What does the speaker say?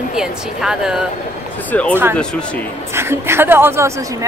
点其他的。这是欧洲的寿司。对，欧洲的寿司没。